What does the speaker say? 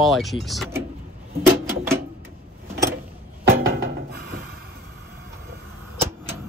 Walleye cheeks.